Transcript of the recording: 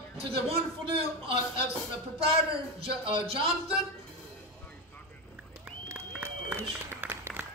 To the wonderful new proprietor, Jonathan.